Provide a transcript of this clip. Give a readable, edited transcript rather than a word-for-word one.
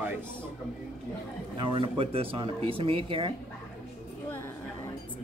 Now we're going to put this on a piece of meat here. What?